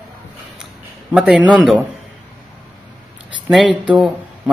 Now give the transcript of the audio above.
ಮತ್ತು ಇನ್ನೊಂದು, ಸ್ನೇಹಿತು.